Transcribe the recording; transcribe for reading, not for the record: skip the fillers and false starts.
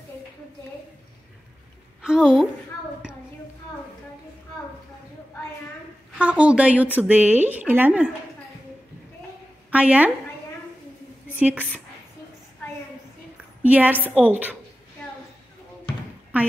Today. How? How old are you? How old are you? How old are you? I am. How old are you today? Eləmi? How old are you today? I am I am 6 six. I am 6 years old. Years old. I